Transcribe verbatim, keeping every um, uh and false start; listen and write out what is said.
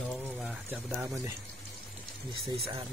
បាទចាប់ដើមហើយនេះនេះស្អីស្អាត។